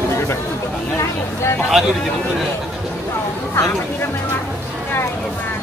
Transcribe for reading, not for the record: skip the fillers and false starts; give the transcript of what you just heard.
3 นาทีแล้วไม่ว่าได้มา